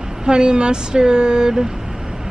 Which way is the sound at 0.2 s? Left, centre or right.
Right.